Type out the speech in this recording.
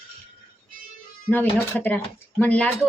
નવી નખત્રા મને લાગતું.